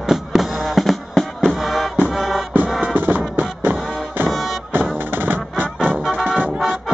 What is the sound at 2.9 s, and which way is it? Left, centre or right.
Music, right.